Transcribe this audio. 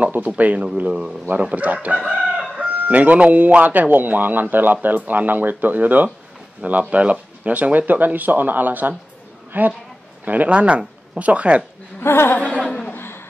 Tutupe ngono kuwi lho, warung bercadar. Ning kono akeh wong mangan telap-telep lanang wedok ya to. Telap-telep. Ya sing wedok kan iso ana alasan haid. Nah, nek lanang mosok haid.